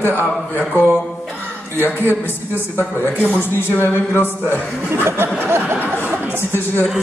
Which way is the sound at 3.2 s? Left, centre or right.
Left.